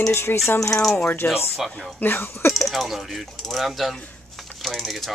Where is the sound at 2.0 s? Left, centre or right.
Left.